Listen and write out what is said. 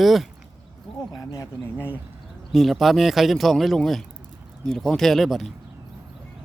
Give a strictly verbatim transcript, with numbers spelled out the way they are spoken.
อ โอ้ปลาแม่ตัวนี้ไง นี่แหละปลาแม่ไข่เต็มท้องเลยลุงเอ้ยนี่แหละของแท้เลยบัดนี้